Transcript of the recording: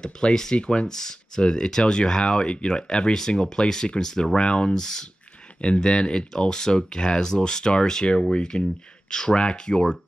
The play sequence. So it tells you how, you know, every single play sequence, the rounds. And then it also has little stars here where you can track your